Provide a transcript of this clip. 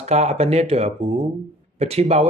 ကါအပနဲတၢၣ်အပူၤ ပထံၣ်ဘၣ်ဝ